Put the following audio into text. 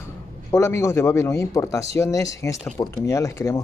Hola amigos de Babylon Importaciones, en esta oportunidad les queremos